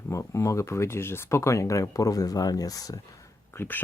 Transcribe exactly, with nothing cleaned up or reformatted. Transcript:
Mo- mogę powiedzieć, że spokojnie grają porównywalnie z Klipschami.